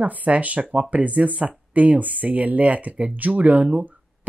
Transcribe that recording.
Fecha com a presença tensa e elétrica de Urano,